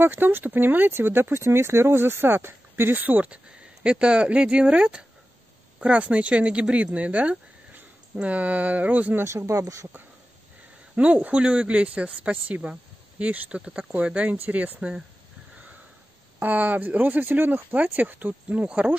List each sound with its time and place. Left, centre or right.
0.0 s speech: right
3.4 s speech: centre
9.2 s speech: right
11.0 s speech: right
13.6 s speech: centre
16.3 s speech: right